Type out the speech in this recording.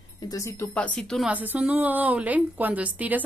Entonces si tú no haces un nudo doble, cuando estires